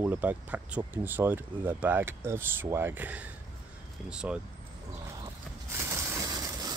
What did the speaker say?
Bag packed up inside the bag of swag. Inside.